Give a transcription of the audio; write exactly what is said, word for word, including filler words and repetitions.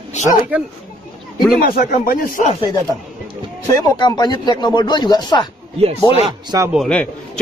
Sah. Tadi kan ini masa kampanye sah saya datang. Saya mau kampanye teriak nomor dua juga sah. boleh. Yes, Sah, sah boleh.